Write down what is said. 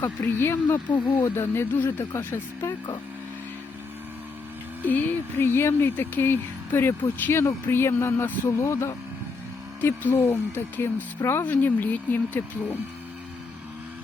Приємна погода, не дуже така ще спека. І приємний такий перепочинок, приємна насолода теплом, таким справжнім літнім теплом.